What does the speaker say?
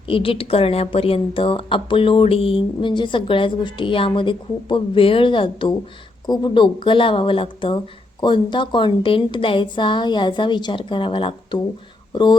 Edit करण्यापर्यंत, uploading, म्हणजे सगळ्याच गोष्टी यामध्ये खूप वेळ जातो, खूप डोकं लावावं लागतं, कोणता कॉन्टेंट द्यायचा याचा विचार करावा लागतो. रोज.